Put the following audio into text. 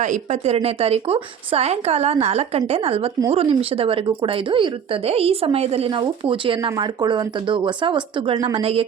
22ನೇ ತಾರೀಕು ಸಾಯಂಕಾಲ 4 ಗಂಟೆ 43 ನಿಮಿಷದವರೆಗೂ ಕೂಡ ಇದು ಇರುತ್ತದೆ. ಈ ಸಮಯದಲ್ಲಿ ನಾವು ಪೂಜೆಯನ್ನು ಮಾಡಿಕೊಳ್ಳುವಂಥದ್ದು, ಹೊಸ ವಸ್ತುಗಳನ್ನ ಮನೆಗೆ.